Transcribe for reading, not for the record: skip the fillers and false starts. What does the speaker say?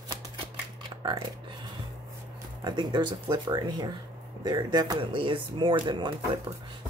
All right. I think there's a flipper in here. There definitely is more than one flipper.